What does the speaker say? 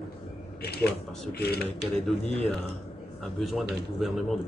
Pourquoi ? Parce que la Calédonie a besoin d'un gouvernement de